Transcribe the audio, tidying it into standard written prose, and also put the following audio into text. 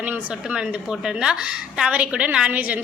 குழந்தைங்க சொட்டு மருந்து போட்டிருந்தா தவறி கூட நான்வெஜ் வந்து.